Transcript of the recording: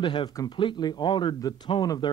To have completely altered the tone of their